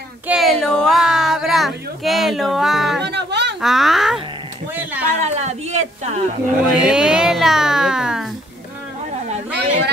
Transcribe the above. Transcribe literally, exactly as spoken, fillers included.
Que lo abra, que lo abra. Ah. Para la dieta. Huela. Para la dieta.